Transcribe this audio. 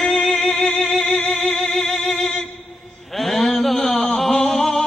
And the home.